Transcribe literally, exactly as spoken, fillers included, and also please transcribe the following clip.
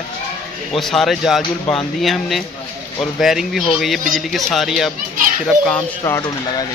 वो सारे जाल जुल बांध दिए हमने और वायरिंग भी हो गई है बिजली की सारी। अब सिर्फ काम स्टार्ट होने लगा है।